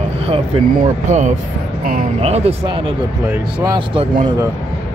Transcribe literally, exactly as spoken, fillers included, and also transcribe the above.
Huff and More Puff on the other side of the place. So I stuck one of the